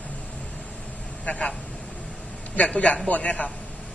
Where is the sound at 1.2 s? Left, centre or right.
Left.